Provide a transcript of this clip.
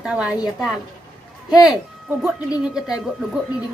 Tawa yiyataa lan. Hee, ko goɗɗi ɗin heƴata e goɗɗo, goɗɗi ɗin.